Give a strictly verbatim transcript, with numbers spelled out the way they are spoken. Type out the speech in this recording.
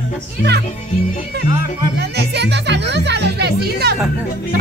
Están diciendo saludos a los vecinos.